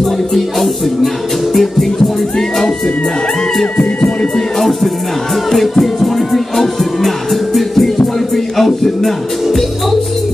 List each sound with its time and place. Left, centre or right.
0.0 s music: centre
3.7 s music: left
4.6 s music: centre
8.5 s speech: centre